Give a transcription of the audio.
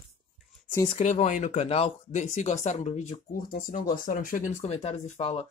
Se inscrevam aí no canal, se gostaram do vídeo, curtam, se não gostaram, cheguem nos comentários e fala.